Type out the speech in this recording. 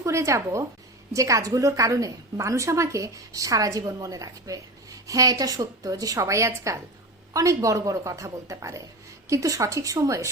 করে যাব যে কাজগুলোর কারণে মানুষ আমাকে সারা জীবন মনে রাখবে। হ্যাঁ, এটা সত্য যে সবাই আজকাল অনেক বড় বড় কথা বলতে পারে, কিন্তু সঠিক সময়ে।